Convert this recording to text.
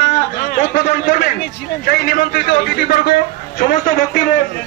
উদ্বোধন করবেন সেই নিমন্ত্রিত অতিথিবর্গ সমস্ত ভক্তি।